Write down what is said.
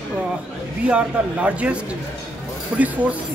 We are the largest police force.